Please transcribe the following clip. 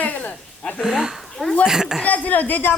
ছিল যেটা।